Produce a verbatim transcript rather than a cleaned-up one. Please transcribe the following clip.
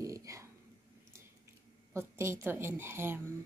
Potato and ham.